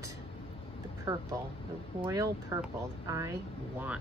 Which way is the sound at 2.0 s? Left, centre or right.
Centre.